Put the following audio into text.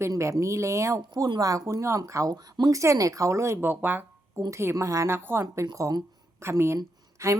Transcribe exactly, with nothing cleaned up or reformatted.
เป็นแบบนี้แล้ว คุณว่าคุณยอมเขา มึงเซ็นให้เขาเลยบอกว่ากรุงเทพมหานครเป็นของเขมรให้